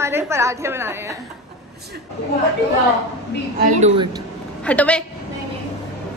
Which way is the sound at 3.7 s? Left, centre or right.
Right.